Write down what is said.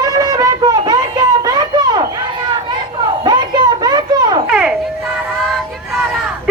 ಬೇಕು, ಬೇಕೇ ಬೇಕು, ಬೇಕೇ ಬೇಕು.